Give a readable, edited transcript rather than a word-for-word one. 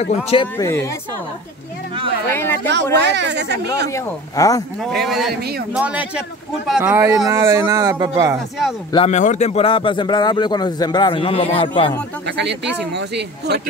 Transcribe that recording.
Con Chepe. Fue en la temporada que se sembró, viejo. ¿Ah? No le eche culpa a la temporada. Ay, nada de nada, papá. La mejor temporada para sembrar árboles es cuando se sembraron y no nos vamos al paja. Está calientísimo, sí.